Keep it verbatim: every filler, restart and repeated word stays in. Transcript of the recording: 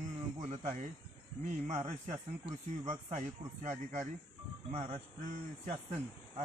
बोलत आहे. मी महाराष्ट्र शासन कृषी विभाग सहाय्यक कृषी अधिकारी, महाराष्ट्र शासन.